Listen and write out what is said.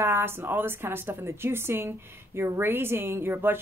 Fast and all this kind of stuff in the juicing, you're raising your blood